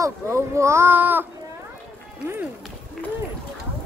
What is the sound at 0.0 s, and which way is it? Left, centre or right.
Speech, right.